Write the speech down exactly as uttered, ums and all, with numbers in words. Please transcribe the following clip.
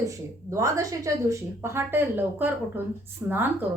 दिवशी, द्वादशीच्या दिवशी पहाटे लवकर उठून स्नान करून.